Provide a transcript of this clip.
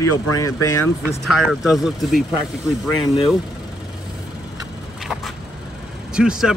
Brand bands. This tire does look to be practically brand new.